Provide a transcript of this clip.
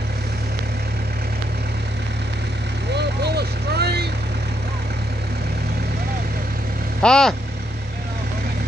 You want to pull a string? Huh?